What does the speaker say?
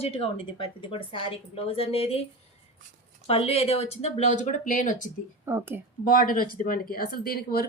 గా ఉండిద్ది ప్రతిది కూడా. శారీకి బ్లౌజ్ అనేది పళ్ళు ఏదో వచ్చిందో బ్లౌజ్ కూడా ప్లేన్ వచ్చింది. బార్డర్ వచ్చింది మనకి. అసలు దీనికి వర్క్.